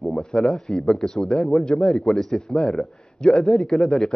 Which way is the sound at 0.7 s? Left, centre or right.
Centre.